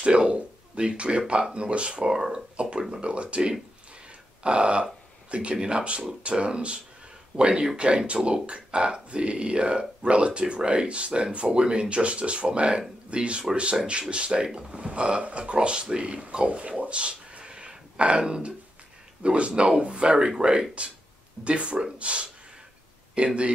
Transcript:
Still, the clear pattern was for upward mobility, thinking in absolute terms. When you came to look at the relative rates, then for women just as for men, these were essentially stable across the cohorts. And there was no very great difference in the